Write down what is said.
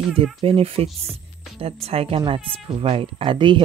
The benefits that Tigernuts provide. Are they